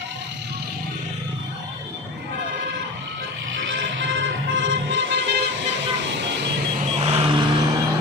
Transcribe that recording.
(no speech)